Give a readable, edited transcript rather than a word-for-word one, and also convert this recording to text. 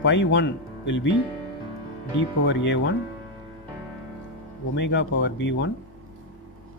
Phi 1 will be d power a1 omega power b1.